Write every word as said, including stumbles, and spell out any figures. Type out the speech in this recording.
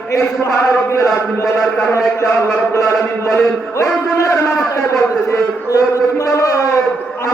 এই সুবহান রাব্বিয়াল আযীম বলার কারণে একটা আল্লাহ রাব্বুল আলামিন বলেন, ওই দুনিয়ার মানুষটা বলতেছে, ও প্রতিপালক।